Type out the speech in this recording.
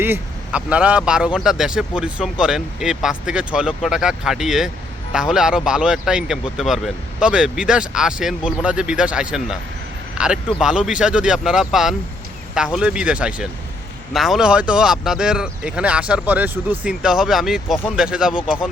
আপনারা 12 ঘন্টা দেশে পরিশ্রম করেন এই 5 থেকে 6 লক্ষ টাকা খাটিয়ে, তাহলে আরও ভালো একটা ইনকাম করতে পারবেন। তবে বিদেশ আসেন, বলবো না যে বিদেশ আসেন না, আরেকটু ভালো বিষয় যদি আপনারা পান তাহলে বিদেশ আসেন, না হলে হয়তো আপনাদের এখানে আসার পরে শুধু চিন্তা হবে আমি কখন দেশে যাব, কখন।